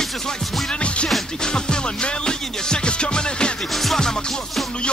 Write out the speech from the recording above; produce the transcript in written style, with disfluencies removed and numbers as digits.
Just like sweeter than candy. I'm feeling manly and your shaker's coming in handy. Sliding my clothes from New York.